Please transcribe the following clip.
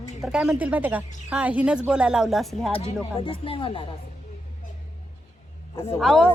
तर काय म्हणतील माहिती का, हा हिनच बोलायला लावलं असेल ह्या आजी लोकांना. कधीच नाही होणार असं. अहो.